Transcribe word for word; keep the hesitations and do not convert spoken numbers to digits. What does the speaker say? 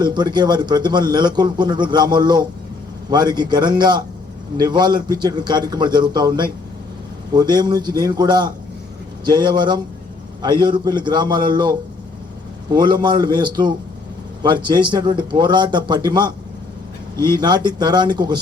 ఇప్పటికే వారి ప్రతిమలు నెలకొల్పుకున్నటువంటి గ్రామాల్లో వారికి ఘనంగా నివాళులర్పించేటువంటి కార్యక్రమాలు జరుగుతూ ఉన్నాయి. ఉదయం నుంచి నేను కూడా జయవరం, అయ్యూరుపల్లి గ్రామాలలో పూలమాలలు వేస్తూ వారు చేసినటువంటి పోరాట పటిమ ఈనాటి తరానికి ఒక.